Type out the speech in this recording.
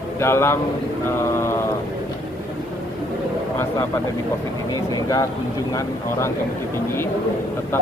Dalam masa pandemi COVID ini, sehingga kunjungan orang ke Bukittinggi tetap.